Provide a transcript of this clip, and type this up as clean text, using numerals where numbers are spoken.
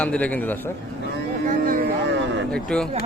দাম দিলে কিন্তু দর্শক একটু।